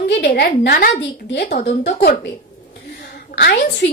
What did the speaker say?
ডেরার নানা দিক দিয়ে তদন্ত করবে। আইন।